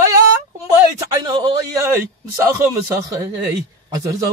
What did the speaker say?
እምቦይ ዓይነይ ምሳኸ ምሳኸይ ዓዘርዛ።